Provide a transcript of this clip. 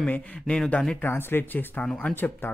నేను దాన్ని ట్రాన్స్లేట్ చేస్తాను అని చెప్తాడు.